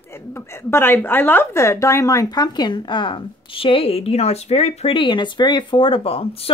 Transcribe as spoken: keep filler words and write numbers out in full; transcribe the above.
But I, I love the Diamine Pumpkin um, shade. You know, it's very pretty and it's very affordable. So.